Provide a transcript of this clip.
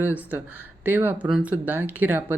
असतं, ते वापरूनसुद्धा खिरापत.